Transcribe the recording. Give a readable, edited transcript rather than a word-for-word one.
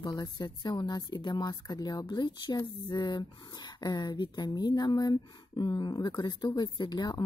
Це у нас іде маска для обличчя з вітамінами, використовується для